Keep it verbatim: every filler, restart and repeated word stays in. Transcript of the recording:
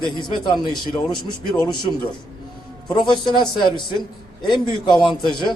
Hizmet anlayışıyla oluşmuş bir oluşumdur. Profesyonel servisin en büyük avantajı.